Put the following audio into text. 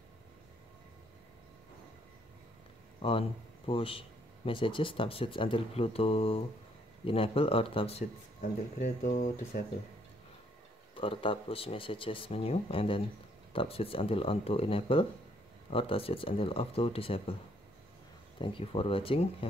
On push messages, tap switch until blue to enable or tap switch until gray to disable, or tap push messages menu and then tap switch until on to enable or tap switch until off to disable. Thank you for watching.